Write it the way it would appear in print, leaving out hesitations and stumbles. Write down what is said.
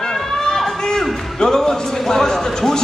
여러분 지금 정말 진짜 좋은.